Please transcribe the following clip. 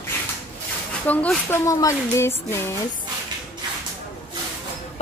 Kung gusto mo mag-business,